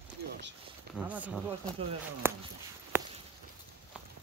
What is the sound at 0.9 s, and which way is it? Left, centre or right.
Speech, centre.